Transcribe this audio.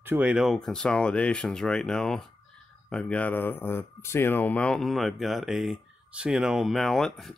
280 consolidations right now. I've got a C&O Mountain. I've got a C&O Mallet.